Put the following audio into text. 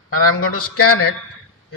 And I'm going to scan it.